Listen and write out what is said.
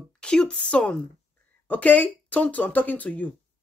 Cute son. Okay? Tonto, I'm talking to you.